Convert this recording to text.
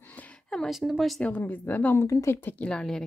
Hemen şimdi başlayalım biz de. Ben bugün tek tek ilerleyerek